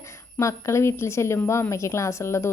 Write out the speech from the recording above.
മക്കൾ വീട്ടിൽ ചെല്ലുമ്പോൾ അമ്മയ്ക്ക് ക്ലാസ്സുള്ള.